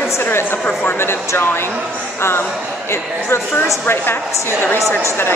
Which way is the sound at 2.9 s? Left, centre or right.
Left.